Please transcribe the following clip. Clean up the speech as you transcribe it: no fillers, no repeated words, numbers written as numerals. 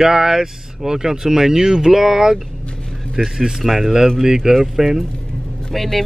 Guys, welcome to my new vlog. This is my lovely girlfriend. My name